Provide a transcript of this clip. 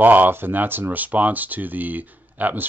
Off, and that's in response to the atmospheric.